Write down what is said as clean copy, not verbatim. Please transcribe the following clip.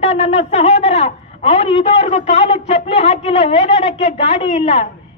ನನ್ನ ಸಹೋದರ, ಅವನು ಇದುವರೆಗೂ ಕಾಲು ಚಪ್ಪಲಿ ಹಾಕಿಲ್ಲ, ಓಡಾಡಕ್ಕೆ ಗಾಡಿ ಇಲ್ಲ.